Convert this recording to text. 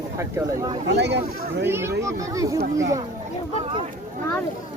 থাকতে।